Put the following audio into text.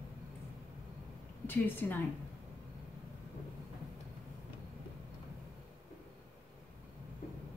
Tuesday night.